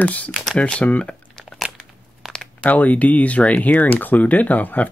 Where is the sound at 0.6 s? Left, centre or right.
Left.